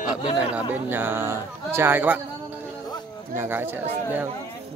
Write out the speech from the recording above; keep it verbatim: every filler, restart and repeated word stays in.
Ở bên này là bên nhà trai các bạn. Nhà gái sẽ đeo.